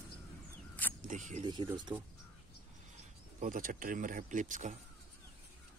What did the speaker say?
देखिए दोस्तों, बहुत अच्छा ट्रिमर है फिलिप्स का।